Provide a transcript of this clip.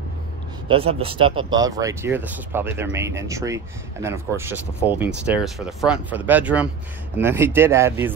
It does have the step above right here. This was probably their main entry. And then of course just the folding stairs for the front for the bedroom. And then they did add these